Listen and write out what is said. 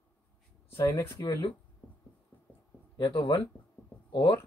Sine x की value या तो 1 और।